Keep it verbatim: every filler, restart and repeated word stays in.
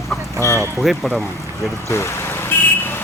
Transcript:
புகைப்படம் எடுத்து.